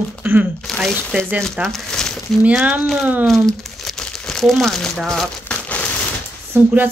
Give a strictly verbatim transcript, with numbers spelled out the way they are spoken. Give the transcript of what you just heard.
Aici prezenta. Mi-am uh, comandat. Sunt curioasă.